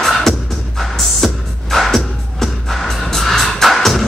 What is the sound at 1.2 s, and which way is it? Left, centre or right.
Music, centre.